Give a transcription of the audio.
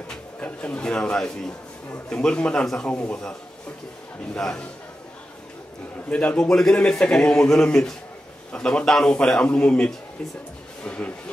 Kan? Ginnaaw raay fii. Te mbër bi ma daan sax xaw ma ko sax. Billaahi. Mais daal boobu la gën a métti sa carrière. Boobu ma gën a métti ndax dama daanu ba pare am lu ma métti.